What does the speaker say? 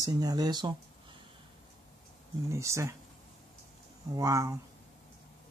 Enseñar eso. Dice, wow.